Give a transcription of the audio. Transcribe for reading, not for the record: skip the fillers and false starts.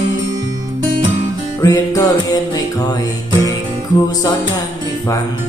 เรียนก็เรียนไม่ค่อยเก่งครูสอนยังไม่ฟัง